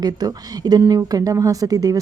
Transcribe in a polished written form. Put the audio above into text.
ಆಗಿತ್ತು. ಇದನ್ನು ನೀವು ಕೆಂಡಮಹಾಸತಿ.